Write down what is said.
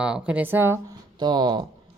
그래서 또.